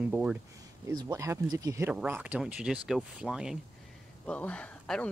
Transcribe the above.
Board is what happens if you hit a rock? Don't you just go flying? Well, I don't